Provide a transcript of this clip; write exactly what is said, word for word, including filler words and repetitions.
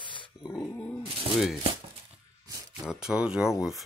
Ooh, wee. I told you I would.